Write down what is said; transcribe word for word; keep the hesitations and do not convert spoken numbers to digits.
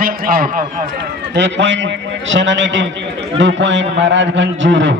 Out. एक point सेनानी team, दो पॉइंट महाराजगंज जीरो।